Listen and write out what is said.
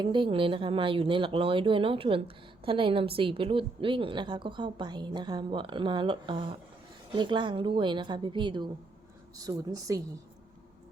เด้งๆเลยนะคะ มาอยู่ในหลักร้อยด้วยเนาะส่วนท่านใดนำ4ไปรูดวิ่งนะคะ ก็เข้าไปนะคะมา เลขล่างด้วยนะคะ พี่ๆดู04